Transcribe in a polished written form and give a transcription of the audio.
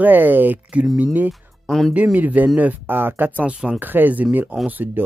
Pourrait culminer en 2029 à 473 000 onces d'or.